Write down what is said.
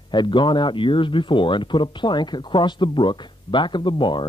Had gone out years before and put a plank across the brook back of the barn.